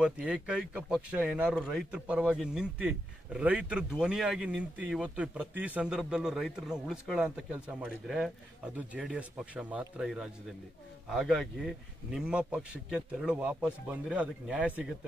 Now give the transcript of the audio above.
ಇವತ್ತು ಏಕೈಕ ಪಕ್ಷ ಏನಾದ್ರು ರೈತರ ಪರವಾಗಿ ನಿಂತಿ, ರೈತರ ಧ್ವನಿಯಾಗಿ ನಿಂತಿ ಇವತ್ತು ಪ್ರತಿ ಸಂದರ್ಭದಲ್ಲೂ ರೈತರನ್ನ ಉಳಿಸ್ಕೊಳ್ಳೋ ಅಂತ ಕೆಲಸ ಮಾಡಿದ್ರೆ ಅದು JDS ಪಕ್ಷ ಮಾತ್ರ ಈ ರಾಜ್ಯದಲ್ಲಿ. ಹಾಗಾಗಿ ನಿಮ್ಮ ಪಕ್ಷಕ್ಕೆ ತೆರಳು ವಾಪಸ್ ಬಂದ್ರೆ ಅದಕ್ಕೆ ನ್ಯಾಯ ಸಿಗುತ್ತೆ.